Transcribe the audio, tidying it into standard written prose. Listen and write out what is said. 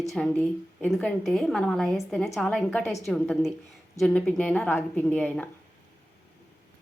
అండి, ఎందుకంటే మనం అలా వేస్తేనే చాలా ఇంకా టేస్టీ ఉంటుంది, జొన్న పిండి అయినా రాగి పిండి అయినా.